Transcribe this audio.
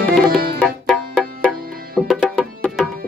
(no speech)